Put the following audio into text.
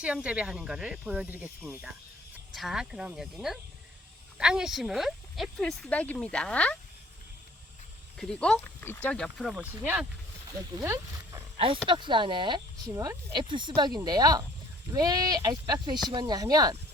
시험 재배하는 거를 보여드리겠습니다. 자, 그럼 여기는 땅에 심은 애플 수박입니다. 그리고 이쪽 옆으로 보시면 여기는 아이스박스 안에 심은 애플 수박인데요. 왜 아이스박스에 심었냐 하면